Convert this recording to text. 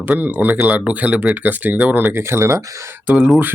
অনেকে লাড্ডু খেলে bread casting দেয়, আবার অনেকে খেলে না। তবে লুর।